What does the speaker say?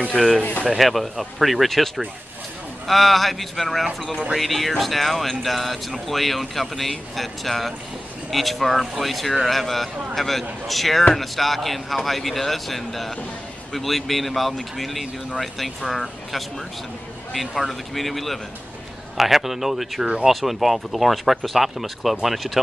To have a pretty rich history. HyVee's been around for a little over 80 years now, and it's an employee-owned company that each of our employees here have a share and a stock in how HyVee does, and we believe being involved in the community and doing the right thing for our customers and being part of the community we live in. I happen to know that you're also involved with the Lawrence Breakfast Optimist Club. Why don't you tell